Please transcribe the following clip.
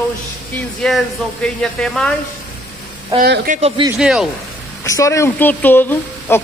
Uns 15 anos ou um bocadinho até mais. O que é que eu fiz nele? Restaurei o motor todo, ok?